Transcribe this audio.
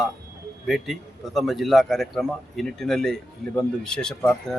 ಭೇಟಿ, ಪ್ರಥಮ ಜಿಲ್ಲಾ ಕಾರ್ಯಕ್ರಮ. ಈ ನಿಟ್ಟಿನಲ್ಲಿ ಇಲ್ಲಿ ಬಂದು ವಿಶೇಷ ಪ್ರಾರ್ಥನೆ.